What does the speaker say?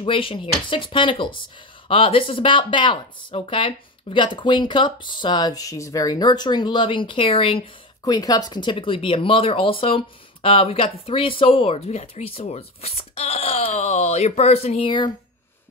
Here. Six Pentacles. This is about balance, okay? We've got the Queen Cups. She's very nurturing, loving, caring. Queen Cups can typically be a mother also. We've got the Three of Swords. We got three swords. Oh, your person here.